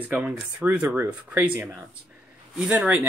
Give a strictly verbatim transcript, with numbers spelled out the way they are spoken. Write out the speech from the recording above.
Is going through the roof, crazy amounts. Even right now.